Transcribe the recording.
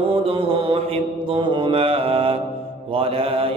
يؤوده حفظهما ولا.